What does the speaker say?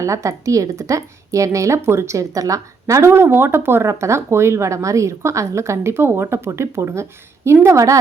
நல்லா தட்டி எடுத்துட்டேன். எண்ணெயில் பொரிச்சு எடுத்துடலாம். நடுவில் ஓட்டை போடுறப்ப தான் கோயில் வடை மாதிரி இருக்கும். அதில் கண்டிப்பாக ஓட்டை போட்டு போடுங்க. இந்த வடை.